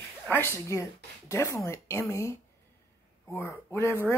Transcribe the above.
I should get definitely an Emmy or whatever.